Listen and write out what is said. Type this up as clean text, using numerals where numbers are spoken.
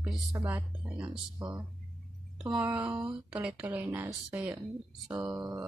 Busy sa bata, yun. So, tomorrow, tuloy-tuloy na. So, yun. So,